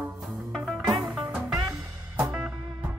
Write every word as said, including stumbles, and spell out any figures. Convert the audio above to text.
(no speech)